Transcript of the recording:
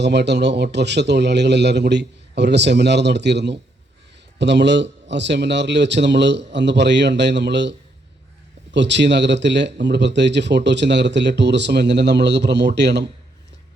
ഭാഗമായിട്ട് നമ്മുടെ ഓട്ടോറിക്ഷ തൊഴിലാളികളെല്ലാവരും കൂടി അവരുടെ സെമിനാർ നടത്തിയിരുന്നു. അപ്പോൾ നമ്മൾ ആ സെമിനാറിൽ വെച്ച് നമ്മൾ അന്ന് പറയുകയുണ്ടായി, നമ്മൾ കൊച്ചി നഗരത്തിലെ, നമ്മുടെ പ്രത്യേകിച്ച് ഫോർട്ട് കൊച്ചി നഗരത്തിലെ ടൂറിസം എങ്ങനെ നമ്മൾ പ്രൊമോട്ട് ചെയ്യണം.